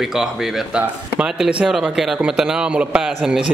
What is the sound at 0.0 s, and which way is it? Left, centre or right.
A man's voice, centre.